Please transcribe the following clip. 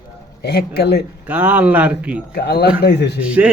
এককালে কালার কি কালারটাই সেই।